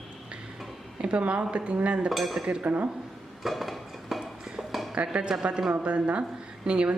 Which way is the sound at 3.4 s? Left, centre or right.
Centre.